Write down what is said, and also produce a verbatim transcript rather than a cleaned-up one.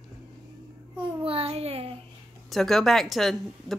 Water. So go back to the